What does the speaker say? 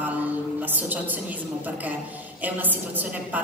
All'associazionismo, perché è una situazione